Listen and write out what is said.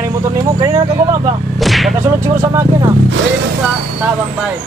Yung motor nimo kanina nakaguba ba? Nakasulod siguro sa makina. Pwede mo sa tabang bay.